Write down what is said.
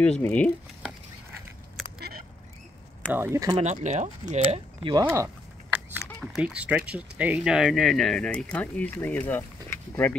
Excuse me. Oh, you're coming up now? Yeah, you are. Big stretches. Hey, no, no, no, no. You can't use me as a grabby.